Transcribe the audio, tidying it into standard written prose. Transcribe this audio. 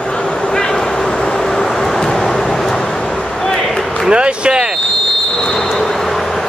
Nice.